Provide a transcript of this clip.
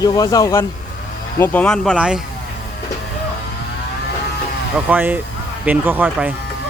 อยู่พอเศร้ากัน งบประมาณบ่หลาย ก็ค่อยเป็นค่อยๆไป